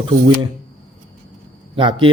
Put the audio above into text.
ထူဝင်း ဂၤက့